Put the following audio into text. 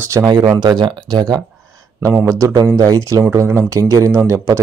ಚೆನ್ನಾಗಿರುವಂಥ ಜಾಗ. ನಮ್ಮ ಮದ್ದೂರು ಟೌನಿಂದ 5 ಕಿಲೋಮೀಟರ್ ಅಂದರೆ ನಮ್ಮ ಕೆಂಗೇರಿಯಿಂದ ಒಂದು 75.